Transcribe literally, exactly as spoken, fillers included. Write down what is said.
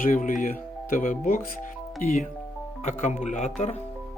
Живлює Т В-бокс і акумулятор.